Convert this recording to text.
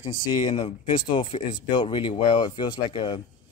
You can see, and the pistol is built really well. It feels like a